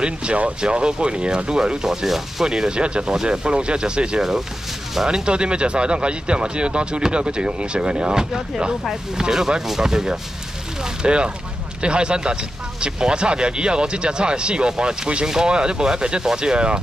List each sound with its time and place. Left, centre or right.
0.0 s speech: right; by 2.0 s centre
2.0 s speech: centre
2.4 s speech: right
11.0 s speech: right